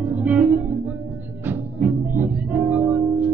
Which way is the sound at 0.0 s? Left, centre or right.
Right.